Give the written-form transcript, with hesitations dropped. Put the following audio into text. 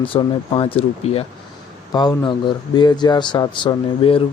505 રૂપિયા. ભાવનગર 2702.